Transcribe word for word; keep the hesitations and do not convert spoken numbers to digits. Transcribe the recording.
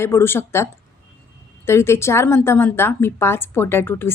पडू शकतात. तरी ते चार म्हणता म्हणता मी पाच पोटॅटो ट्विस्ट.